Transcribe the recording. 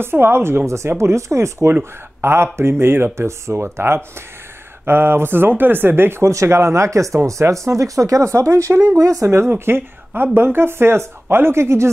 Pessoal, digamos assim. É por isso que eu escolho a primeira pessoa, tá? Vocês vão perceber que quando chegar lá na questão certa, vocês vão ver que isso aqui era só para encher linguiça mesmo que a banca fez. Olha o que que diz.